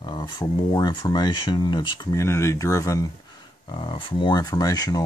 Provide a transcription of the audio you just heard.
For more information, it's community driven. For more information